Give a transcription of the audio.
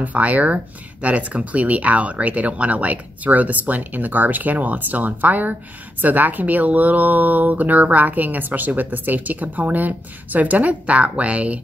Fire, that it's completely out, right? They don't want to like throw the splint in the garbage can while it's still on fire. So that can be a little nerve-wracking, especially with the safety component. So I've done it that way.